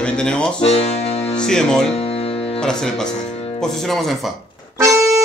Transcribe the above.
También tenemos si bemol para hacer el pasaje. Posicionamos en fa.